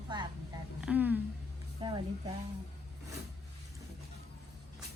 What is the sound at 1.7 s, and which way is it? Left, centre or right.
Speech, centre.